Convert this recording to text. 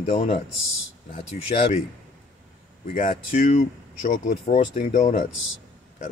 Donuts, not too shabby. We got two chocolate frosting donuts. Got